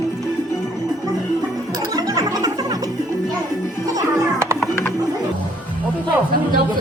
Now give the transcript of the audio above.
없어.